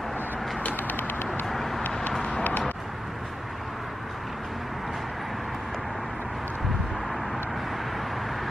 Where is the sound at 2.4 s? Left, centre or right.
Left.